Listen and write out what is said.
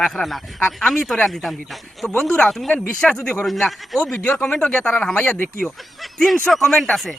রাখরা না, আর আমি তোরে আর দিতাম কিতা। তো বন্ধুরা, তুমি যেন বিশ্বাস যদি করইন না, অউ ভিডিওর কমেন্টো গিয়া তারার হামাইয়া দেখিও, 300 কমেন্ট আছে।